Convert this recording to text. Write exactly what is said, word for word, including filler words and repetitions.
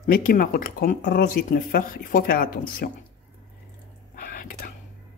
Mais كيما قلت لكم الروز يتنفخ، il faut faire attention هكذا.